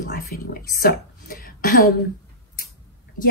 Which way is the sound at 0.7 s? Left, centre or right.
Left.